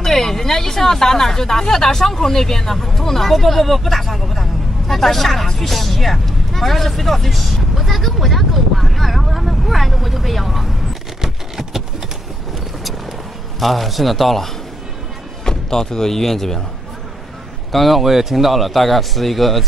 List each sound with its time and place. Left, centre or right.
0.0 s speech: centre
11.2 s a sound: centre
13.6 s a man's voice: centre
15.4 s music: left
16.2 s a man's voice: centre
17.6 s a man's voice: centre